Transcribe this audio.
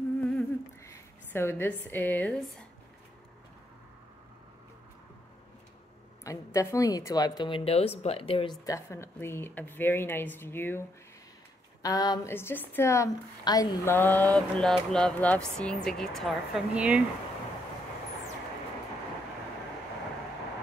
So this is, I definitely need to wipe the windows, but there is definitely a very nice view. It's just, I love, love, love, love seeing the guitar from here.